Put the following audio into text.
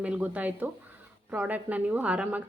ಮೇಲೆ ಗೊತ್ತಾಯಿತು. ಪ್ರಾಡಕ್ಟ್ನ ನೀವು ಆರಾಮಾಗಿ.